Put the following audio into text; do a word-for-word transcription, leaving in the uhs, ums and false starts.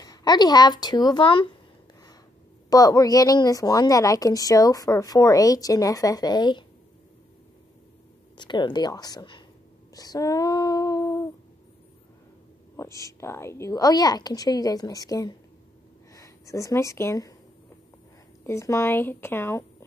I already have two of them, but we're getting this one that I can show for four H and F F A. It's gonna be awesome. So, what should I do? Oh yeah, I can show you guys my skin. So this is my skin. This is my account.